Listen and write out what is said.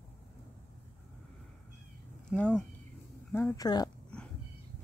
No, not a trap.